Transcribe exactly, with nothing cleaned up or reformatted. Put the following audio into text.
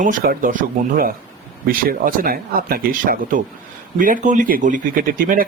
নমস্কার দর্শক বন্ধুরা, বিশ্বের অচেনায় আপনাকে স্বাগত। বিরাট কোহলিকে গলি ক্রিকেটের টিমে।